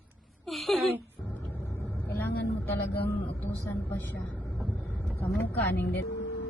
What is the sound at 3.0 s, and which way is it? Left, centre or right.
A woman's voice, left.